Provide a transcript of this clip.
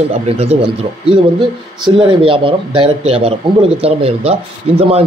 அப்படின்றது வந்துடும். இது வந்து சில்லறை வியாபாரம், டைரக்ட் வியாபாரம். உங்களுக்கு திறமை இருந்தால் இந்த மாதிரி.